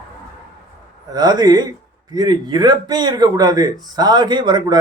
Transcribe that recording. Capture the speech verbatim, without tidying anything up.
அதாவது பிற இறப்பே இருக்கக்கூடாது, சாகே வரக்கூடாது.